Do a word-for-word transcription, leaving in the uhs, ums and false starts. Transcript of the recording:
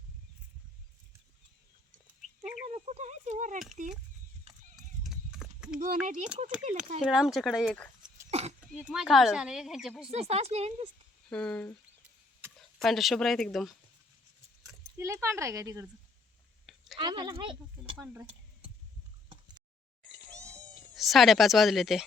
नाही, मला कुठं आहे ते वराटते? दोन आहेत, एक कुठं केलं काय? इकडं आमच्याकडे एक. एक माझ्या काळं. आलं, एक ह्यांच्या पाशी. सस असले आणि दिसते. हम्म. पांढरे शुभ्र आहेत एकदम. तिला पांढरा आहे का तिकडचं? आम्हाला आहे. पांढरा आहे. साडेपाच वाजले ते.